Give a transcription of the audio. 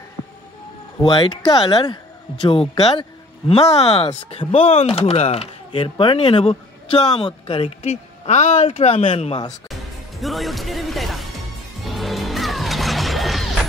White colour Joker mask. বন্ধুরা, এরপর নিয়ে নেব চমৎকার একটি আল্ট্রাম্যান মাস্ক। 鎧を着てるみたいだ。